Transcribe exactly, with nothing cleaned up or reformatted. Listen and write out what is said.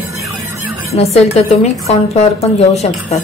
नसेल तर तुम्ही कॉर्नफ्लॉवर पण घेऊ शकता.